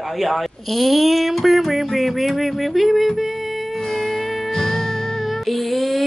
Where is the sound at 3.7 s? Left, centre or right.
Centre.